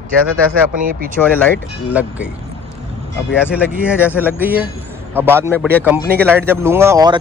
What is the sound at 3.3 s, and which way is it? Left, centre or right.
Speech, centre.